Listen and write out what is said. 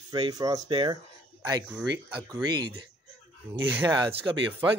Freddy Frostbear. I agreed. Yeah, it's gonna be a fun